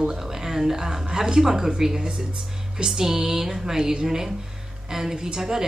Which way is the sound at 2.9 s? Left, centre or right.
Centre.